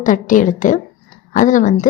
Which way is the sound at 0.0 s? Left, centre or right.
Left.